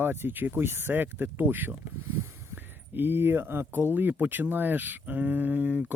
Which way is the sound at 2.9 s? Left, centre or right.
Right.